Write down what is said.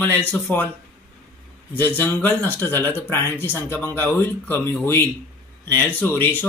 Also fall. जर जंगल नष्ट झालं तर प्राण्यांची संख्या पण काय होईल? कमी होईल. आणि also ratio.